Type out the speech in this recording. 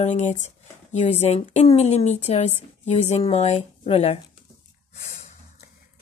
It using in millimeters using my ruler.